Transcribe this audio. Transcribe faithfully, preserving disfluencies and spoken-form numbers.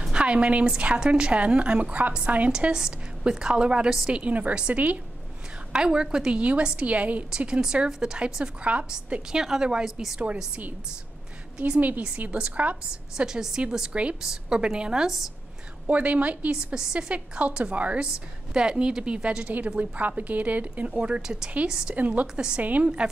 Hi, my name is Catherine Chen. I'm a crop scientist with Colorado State University. I work with the U S D A to conserve the types of crops that can't otherwise be stored as seeds. These may be seedless crops, such as seedless grapes or bananas, or they might be specific cultivars that need to be vegetatively propagated in order to taste and look the same every